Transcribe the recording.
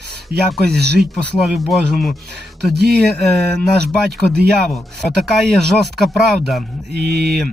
Якось жити по Слові Божому, тоді наш батько диявол. Отака є жорстка правда. І.